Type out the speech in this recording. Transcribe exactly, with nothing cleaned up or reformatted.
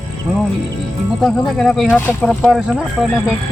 Oh, i- ibutang sana kay nako ihatag para pare sana para na.